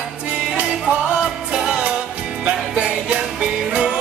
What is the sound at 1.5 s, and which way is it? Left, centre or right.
Music, centre.